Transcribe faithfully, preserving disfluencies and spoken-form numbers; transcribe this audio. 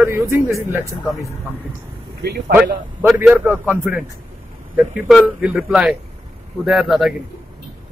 Are using this election commission completely. Will you file But, but we are confident that people will reply to their dadagiri.